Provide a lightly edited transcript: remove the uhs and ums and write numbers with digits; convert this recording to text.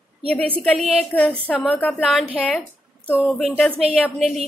ये बेसिकली एक समर का प्लांट है, तो विंटर्स में ये अपने लीव्स।